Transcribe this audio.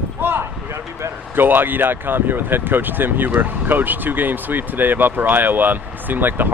We gotta be better. GoAugie.com here with head coach Tim Huber. Coach, two-game sweep today of Upper Iowa. Seemed like the